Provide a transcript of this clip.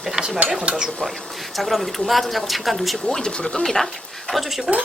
다시마를 건져줄 거예요. 자, 그럼 여기 도마하던 작업 잠깐 놓으시고 이제 불을 끕니다. 꺼주시고.